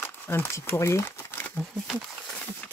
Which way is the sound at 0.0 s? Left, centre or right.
Left.